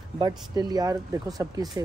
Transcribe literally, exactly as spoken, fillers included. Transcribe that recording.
But still यार देखो सबकी।